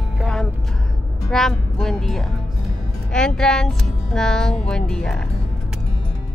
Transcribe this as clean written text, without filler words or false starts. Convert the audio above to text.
Ramp. Ramp Buendia. Entrance ng Buendia.